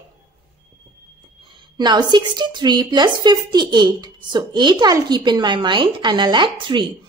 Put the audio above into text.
Now 63 plus 58. So 8 I'll keep in my mind and I'll add 3.